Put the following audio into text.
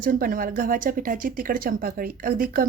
अजून बनवाल गव्हाच्या पिठाची तिखट चंपाकळी. अगदी कमी.